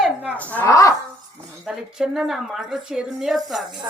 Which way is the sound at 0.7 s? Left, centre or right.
Left.